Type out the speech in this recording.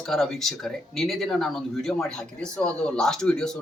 ನಮಸ್ಕಾರ ವೀಕ್ಷಕರೇ, ನಿನ್ನೆ ದಿನ ನಾನೊಂದು ವಿಡಿಯೋ ಮಾಡಿ ಹಾಕಿದೆ. ಸೊ ಅದು last video. So.